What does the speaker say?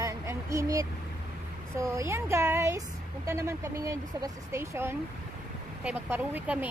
Ang init. So, yan guys. Punta naman kami ngayon sa bus station. Kay magparuwi kami.